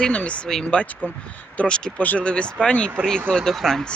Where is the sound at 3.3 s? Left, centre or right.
Centre.